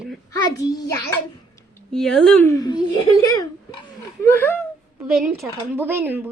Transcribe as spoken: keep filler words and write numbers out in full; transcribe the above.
Hadi yiyelim. Yiyelim. Yiyelim. Bu benim çatalım. Bu benim. Bu.